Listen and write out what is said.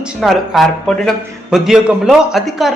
లాంఛనాలు ఏర్పడడం, ఉద్యోగంలో అధికారుల